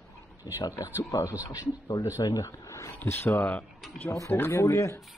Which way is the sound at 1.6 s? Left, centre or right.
Left.